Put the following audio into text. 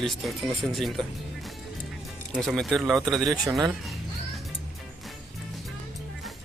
Listo, esto no se encinta. Vamos a meter la otra direccional.